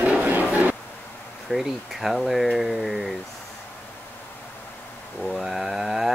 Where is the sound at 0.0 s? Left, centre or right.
Right.